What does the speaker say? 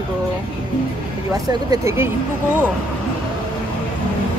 여기 왔어요. 근데 되게 이쁘고.